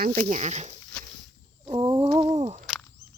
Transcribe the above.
งแต่หญ้า โอ้